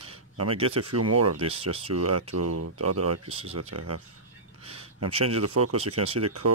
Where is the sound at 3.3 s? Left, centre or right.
Centre.